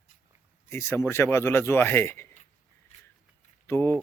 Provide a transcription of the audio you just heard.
ही समोरच्या बाजूला जो आहे तो.